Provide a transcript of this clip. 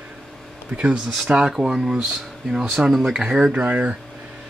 because the stock one was, you know, sounding like a hairdryer.